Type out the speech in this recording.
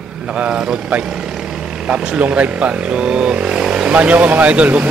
Naka road bike. Tapos long ride pa. So, samahan niyo ako mga idol.